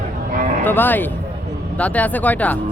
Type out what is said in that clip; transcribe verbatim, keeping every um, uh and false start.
তো ভাই, দাঁতে আছে কয়টা?